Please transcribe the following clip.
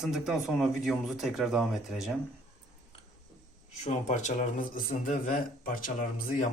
Isındıktan sonra videomuzu tekrar devam ettireceğim. Şu an parçalarımız ısındı ve parçalarımızı.